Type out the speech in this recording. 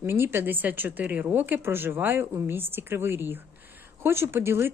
Мені 54 роки, проживаю у місті Кривий Ріг. Хочу поділитися.